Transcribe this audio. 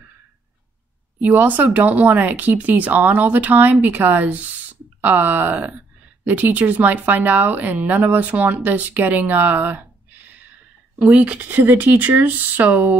You also don't want to keep these on all the time because the teachers might find out, and none of us want this getting leaked to the teachers, so